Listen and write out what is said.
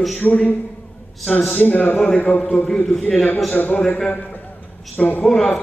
Σιούλη, σαν σήμερα 12 Οκτωβρίου του 1912, στον χώρο αυτό.